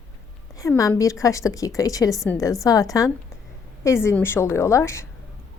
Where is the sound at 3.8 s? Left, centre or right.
Left.